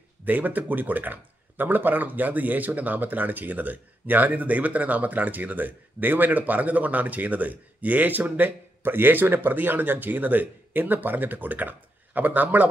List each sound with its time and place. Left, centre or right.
0.2 s speech: right